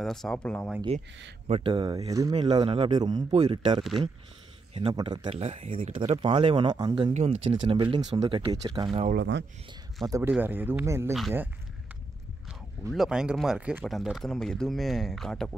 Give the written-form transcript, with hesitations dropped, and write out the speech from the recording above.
ஏதாவது சாப்பிட்லாம் வாங்கி. பட்டு எதுவுமே இல்லாதனால அப்படியே ரொம்ப இருட்டாக இருக்குது. என்ன பண்ணுறது தெரில. இது கிட்டத்தட்ட பாலைவனம். அங்கங்கேயும் வந்து சின்ன சின்ன பில்டிங்ஸ் வந்து கட்டி வச்சுருக்காங்க, அவ்வளோதான். மற்றபடி வேறு எதுவுமே இல்லை இங்கே. உள்ளே பயங்கரமாக இருக்குது. பட் அந்த இடத்த நம்ம எதுவுமே காட்டக்கூடாது.